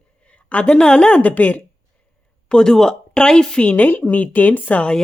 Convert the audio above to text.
அதனால் அந்த பேர் பொதுவாக ட்ரைஃபீனைல் மீத்தேன் சாயம்.